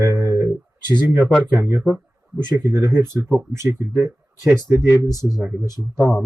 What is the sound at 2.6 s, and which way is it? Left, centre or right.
Speech, right.